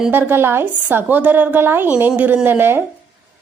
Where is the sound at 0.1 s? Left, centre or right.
Right.